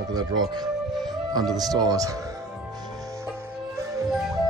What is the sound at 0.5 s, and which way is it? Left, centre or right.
Music, centre.